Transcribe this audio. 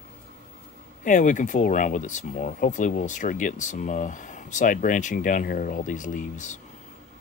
And we can fool around with it some more. Hopefully we'll start getting some side branching down here at all these leaves.